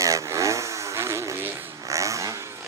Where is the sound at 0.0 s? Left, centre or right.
Right.